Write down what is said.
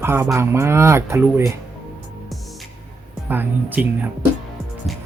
ผ้าบางมากทะลุเลย บางจริงๆนะครับ